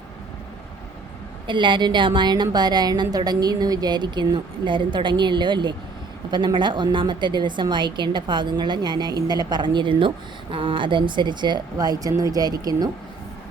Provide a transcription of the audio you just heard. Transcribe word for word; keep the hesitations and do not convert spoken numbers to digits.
എല്ലാവരും രാമായണം പാരായണം തുടങ്ങി എന്ന് വിചാരിക്കുന്നു. എല്ലാവരും തുടങ്ങിയല്ലോ അല്ലേ? അപ്പം നമ്മൾ ഒന്നാമത്തെ ദിവസം വായിക്കേണ്ട ഭാഗങ്ങൾ ഞാൻ ഇന്നലെ പറഞ്ഞിരുന്നു. അതനുസരിച്ച് വായിച്ചെന്ന് വിചാരിക്കുന്നു.